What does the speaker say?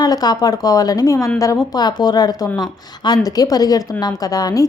కాపాడుకోవాలని మేమందరము పోరాడుతున్నాం, అందుకే పరిగెడుతున్నాం కదా అని.